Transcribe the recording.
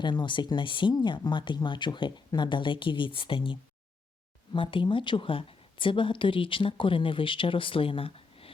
Переносить насіння мати й мачухи на далекі відстані. Мати й мачуха – це багаторічна кореневища рослина.